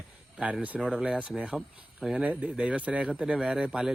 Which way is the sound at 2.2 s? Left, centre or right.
Right.